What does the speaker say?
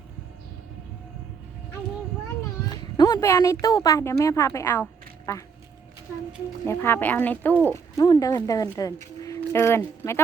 อันนี้ว่าไหน นู่นไปเอาในตู้ปะเดี๋ยวแม่พาไปเอาปะ เดี๋ยวพาไปเอาในตู้ นู่นเดินเดินเดิน เดินไม่ต้อง